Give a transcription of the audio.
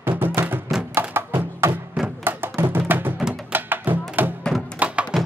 (no speech)